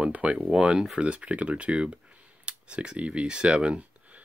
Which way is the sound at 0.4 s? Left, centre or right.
Centre.